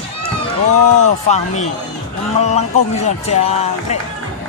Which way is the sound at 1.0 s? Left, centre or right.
Centre.